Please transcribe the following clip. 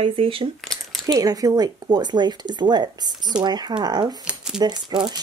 Okay, and I feel like what's left is lips, so I have this brush.